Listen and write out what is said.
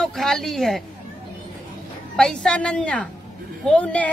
खाली है, पैसा नन्या को।